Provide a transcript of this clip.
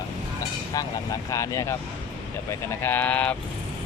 ข้างหลังหลังคาเนี่ยครับเดี๋ยวไปกันนะครับ